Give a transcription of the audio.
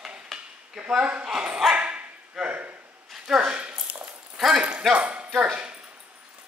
Get plaats. Good. Dersh. Connie, no. Dersh.